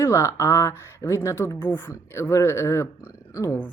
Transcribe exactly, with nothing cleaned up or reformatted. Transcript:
А видно, тут був вир- е, ну,